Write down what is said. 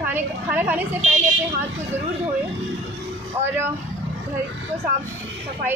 खाना खाने से पहले अपने हाथ को ज़रूर धोएं और घर को साफ सफाई।